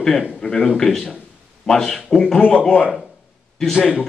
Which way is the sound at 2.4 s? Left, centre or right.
Left.